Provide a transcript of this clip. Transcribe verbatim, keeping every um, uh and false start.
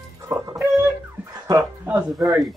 That was a very